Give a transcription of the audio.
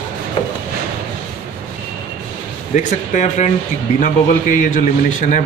देख सकते हैं फ्रेंड कि बिना बबल के ये जो लेमिनेशन है।